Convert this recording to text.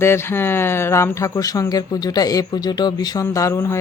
রাম ঠাকুর সঙ্গের পুজোটা, এই পুজোটাও ভীষণ দারুণ হয়।